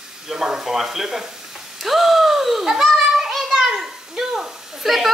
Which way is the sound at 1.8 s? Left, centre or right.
Centre.